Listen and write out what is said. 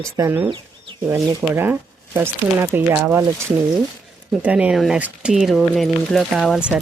ఉంచుతాను ఇవన్నీ కూడా. ప్రస్తుతం నాకు ఈ ఆవాలు వచ్చినాయి. ఇంకా నేను నెక్స్ట్ ఇయర్ నేను ఇంట్లో కావాలి.